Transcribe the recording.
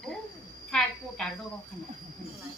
โอ้ ชายกูจะรอขนาด